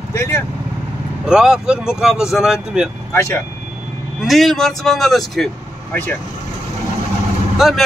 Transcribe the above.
تیٚلہِ؟ راتھ لٔگۍ مُقابلہٕ زنانہِ تہٕ مےٚ۔ اچھا۔ نیٖلۍ مرژٕوانٛگن ٲسۍ کھیٚنۍ۔ اچھا۔ تہٕ مےٚ۔